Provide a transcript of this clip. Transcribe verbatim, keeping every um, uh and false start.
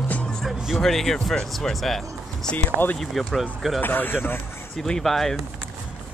You heard it here first, where it's at. See, all the Yu-Gi-Oh pros go to Dollar General. See Levi and